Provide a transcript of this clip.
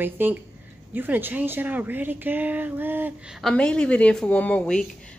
May think, you finna change that already, girl? What? I may leave it in for one more week.